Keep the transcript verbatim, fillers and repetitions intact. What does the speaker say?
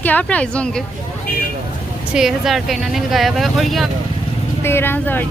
क्या प्राइस होंगे? छः हज़ार का इन्होंने लगाया हुआ है। और ये तेरह हज़ार।